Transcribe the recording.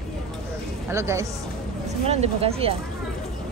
Halo guys. Sebenarnya di bagasi ya?